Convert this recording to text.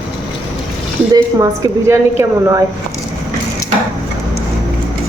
দেখ আজকে বিরিয়ানি কেমন হয়।